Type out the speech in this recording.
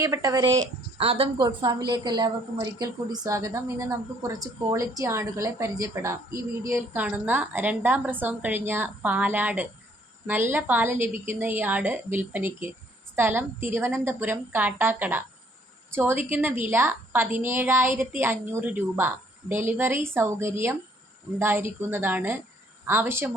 പ്രിയപ്പെട്ടവരെ, ആദം ഗോട്ട് ഫാമിലേക്ക് എല്ലാവർക്കും ഒരിക്കൽ കൂടി സ്വാഗതം. ഇന്ന് നമുക്ക് കുറച്ച് ക്വാളിറ്റി ആടുകളെ പരിചയപ്പെടാം. ഈ വീഡിയോയിൽ കാണുന്ന രണ്ടാം പ്രസവം കഴിഞ്ഞ പാലാട്, നല്ല പാല് ലഭിക്കുന്ന ഈ ആട് വിൽപ്പനയ്ക്ക്. സ്ഥലം തിരുവനന്തപുരം കാട്ടാക്കട. ചോദിക്കുന്ന വില 17,500 രൂപ. ഡെലിവറി സൗകര്യം ഉണ്ടായിരിക്കുന്നതാണ്. ആവശ്യം.